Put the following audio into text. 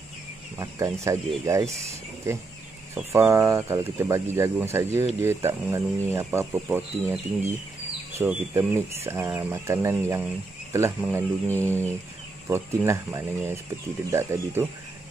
Makan saja guys. Okay. So far kalau kita bagi jagung saja, dia tak mengandungi apa-apa protein yang tinggi. So kita mix makanan yang telah mengandungi protein lah, maknanya seperti dedak tadi tu.